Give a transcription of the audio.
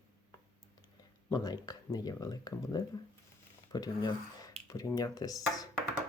Маленька, не є велика монета. Порівняти з